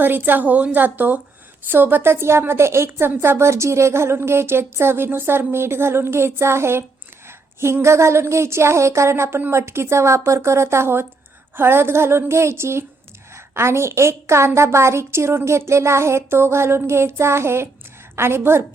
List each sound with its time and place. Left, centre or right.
0.0 s a woman's voice: right